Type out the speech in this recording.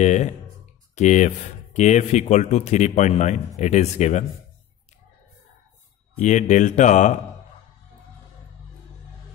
Kf equal to 3.9, it is given. ये delta.